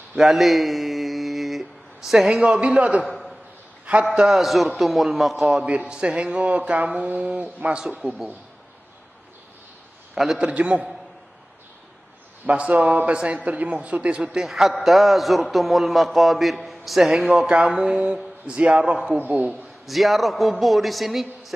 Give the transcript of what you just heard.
Galik. Sehinggo bilo tu? Hatta zurtumul maqabir, sehinggo kamu masuk kubur. Kalu terjemoh bahaso pasal terjemoh sute-sute, hatta zurtumul maqabir, sehinggo kamu ziaroh kubur. Ziaroh kubur di sini.